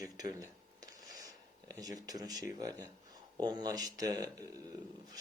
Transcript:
Enjektörle. Enjektörün şeyi var ya. Onunla işte.